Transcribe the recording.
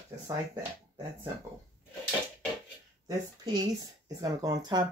Just like that. That's simple. This piece is going to go on top.